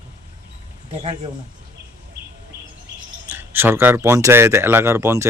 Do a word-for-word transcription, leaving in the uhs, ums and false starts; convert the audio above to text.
দেখার কেউ না। সরকার, পঞ্চায়েত, এলাকার পঞ্চায়েত।